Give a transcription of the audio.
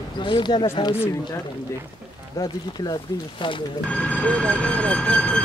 یو جانا ساری دا دیگه کلاس.